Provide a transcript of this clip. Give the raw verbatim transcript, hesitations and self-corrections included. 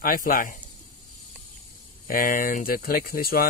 iFly and click this one.